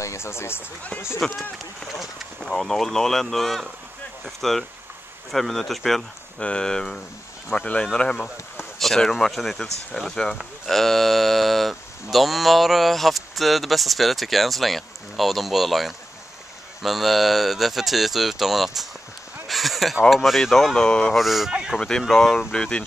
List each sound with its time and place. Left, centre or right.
0.0 s speech: left
1.2 s speech: centre
19.4 s a sound: centre
20.1 s speech: centre
21.2 s speech: centre
21.5 s a sound: centre
21.7 s speech: centre
22.5 s speech: centre